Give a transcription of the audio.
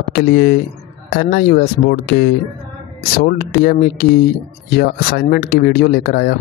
आपके लिए NIOS board के सोल्ड TME की या असाइनमेंट की वीडियो लेकर आया।